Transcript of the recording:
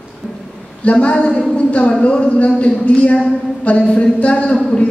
La madre junta valor durante el día para enfrentar la oscuridad.